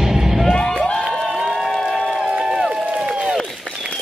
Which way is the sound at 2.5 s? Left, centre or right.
Right.